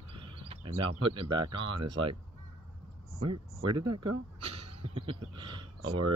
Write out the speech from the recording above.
And now putting it back on is like, where did that go? Or